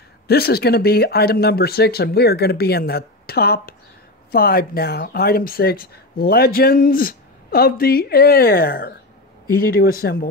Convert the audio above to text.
This is going to be item number 6, and we are going to be in the top 5 now. Item 6, Legends of the Air. Easy to assemble.